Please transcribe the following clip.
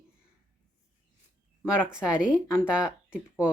మరొకసారి అంతా తిప్పుకో.